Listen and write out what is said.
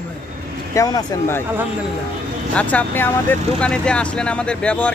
কেমন আছেন ভাই? আলহামদুলিল্লাহ। আচ্ছা, আপনি আমাদের দোকানে যে আসলেন, আমাদের ব্যবহার।